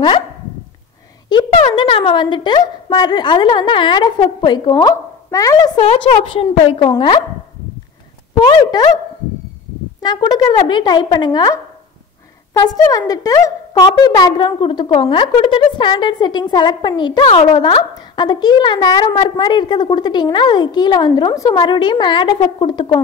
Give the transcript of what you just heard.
இப்போ வந்து நாம் வந்துட்டு அதில் வந்து ஆட் எஃபெக்ட் போய்க்குவோம். மேலே சர்ச் ஆப்ஷன் போய்க்கோங்க. போயிட்டு நான் கொடுக்குறது அப்படியே டைப் பண்ணுங்கள். ஃபஸ்ட்டு வந்துட்டு காப்பி பேக்ரவுண்ட் கொடுத்துக்கோங்க. கொடுத்துட்டு standard setting select பண்ணிவிட்டு அவ்வளோதான். அந்த கீழே அந்த ஏரோ மார்க் மாதிரி இருக்கிறது கொடுத்துட்டிங்கன்னா அது கீழே வந்துடும். ஸோ மறுபடியும் ஆட் எஃபெக்ட் கொடுத்துக்கோங்க.